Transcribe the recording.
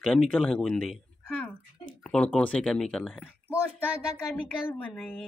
Chemical हैं गोविंदे? हाँ। कौन कौन से केमिकल हैं? बहुत ज्यादा केमिकल बनाए।